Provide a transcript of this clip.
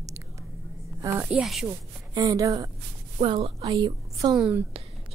Yeah, sure. And, well, I found.